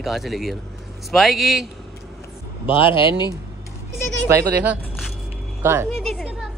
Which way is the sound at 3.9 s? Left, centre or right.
Centre.